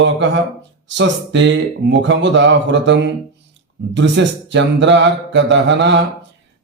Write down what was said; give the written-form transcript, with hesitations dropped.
లోకః స్వస్తే ముఖముదాహృతం దృశశ్చంద్రార్కదహన.